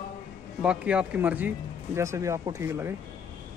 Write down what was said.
बाकी आपकी मर्जी, जैसे भी आपको ठीक लगे।